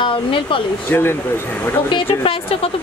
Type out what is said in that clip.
Nail polish. Gel nail polish, হ্যাঁ। ওকে, এটার প্রাইসটা কত?